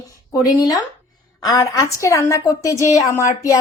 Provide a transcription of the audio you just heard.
করে নিলাম। আর আজকে রান্না করতে যে আমার পেঁয়াজ।